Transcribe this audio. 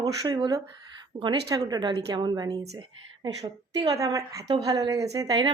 অবশ্যই বলো গণেশ ঠাকুরটা ডলি কেমন বানিয়েছে। সত্যি কথা আমার এত ভালো লেগেছে, তাই না?